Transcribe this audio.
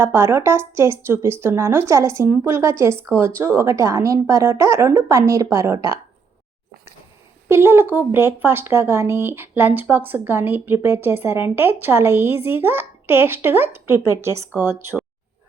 పరోటాస్ చేసి చూపిస్తున్నాను. చాలా సింపుల్గా చేసుకోవచ్చు. ఒకటి ఆనియన్ పరోటా, రెండు పన్నీర్ పరోటా. పిల్లలకు బ్రేక్ఫాస్ట్గా కానీ లంచ్ బాక్స్కి కానీ ప్రిపేర్ చేశారంటే చాలా ఈజీగా టేస్ట్గా ప్రిపేర్ చేసుకోవచ్చు.